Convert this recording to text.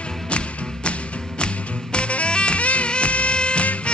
(no speech)